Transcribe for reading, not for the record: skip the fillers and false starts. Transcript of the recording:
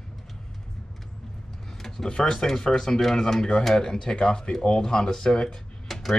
So the first things first I'm doing is I'm going to go ahead and take off the old Honda Civic.